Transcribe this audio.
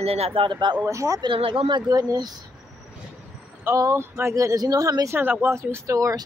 And then I thought about what would happen. I'm like, oh my goodness. Oh my goodness. You know how many times I walk through stores?